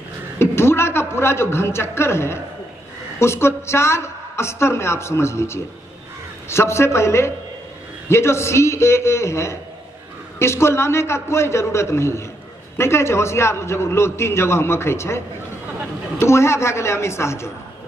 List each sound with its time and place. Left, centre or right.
0.4 s a man's voice: left